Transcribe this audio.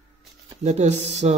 Let us